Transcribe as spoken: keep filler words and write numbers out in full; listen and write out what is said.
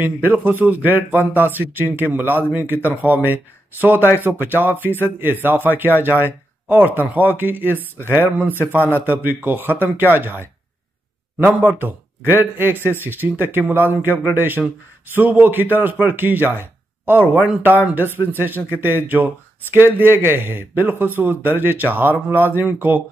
बिलखसूस grade one ता sixteen के मुलाजमीन की तनख्वाह में सौ ता एक सौ पचास फीसद इजाफा किया जाए और तनख्वाह की इस गैर मुनसिफाना तफरीक को ख़त्म किया जाए। नंबर दो, ग्रेड एक से सिक्सटीन तक के मुलाजिम की अपग्रेडेशन सूबों की तर्ज पर की जाए और one time dispensation के तहत जो स्केल दिए गए हैं, बिलखसूस दर्जे चार मुलाजिम को।